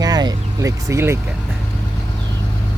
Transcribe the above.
ง่ายๆเหล็กสีเหล็กอะ